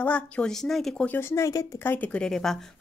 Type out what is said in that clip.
は表示しないで公表しないでって書いてくれれば。